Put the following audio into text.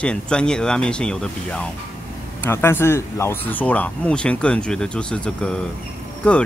专业蚵仔面线有的比啊。啊，但是老实说啦，目前个人觉得就是这个个。